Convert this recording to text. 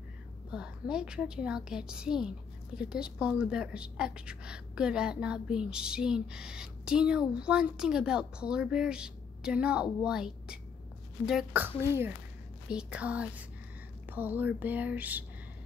But make sure to not get seen, because this polar bear is extra good at not being seen. Do you know one thing about polar bears? They're not white. They're clear, because polar bears